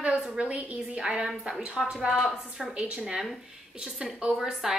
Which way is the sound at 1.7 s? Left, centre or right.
Centre.